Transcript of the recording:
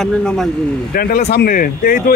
ডেন্টালের সামনে। এই তো।